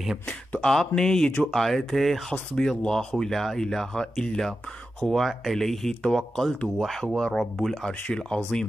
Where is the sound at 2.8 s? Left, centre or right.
Centre.